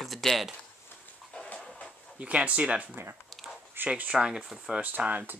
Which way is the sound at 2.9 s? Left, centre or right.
Right.